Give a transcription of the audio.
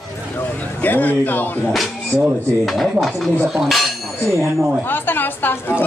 Oi, se oli siinä. Eikä se lisäpaino siihen noin. Nosta, nosta.